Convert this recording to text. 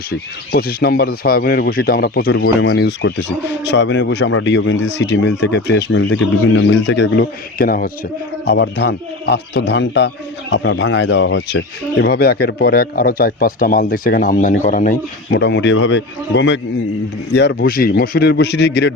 25 নম্বর সয়াবিনের ভুসিটা আমরা প্রচুর পরিমাণে ইউজ করতেছি। সয়াবিনের ভুসি আমরা ডিওবিন সিটি মিল থেকে, ফ্রেশ মিল থেকে, বিভিন্ন মিল থেকে এগুলো কেনা হচ্ছে। আবার ধান, আস্ত ধানটা আপনার ভাঙায় দেওয়া হচ্ছে। এভাবে একের পর এক আরও 4-5টা মাল দেখছি এখানে আমদানি করা নেই। মোটামুটি এভাবে গমের ইয়ার ভুসি, মসুরের ভুসির গ্রেড।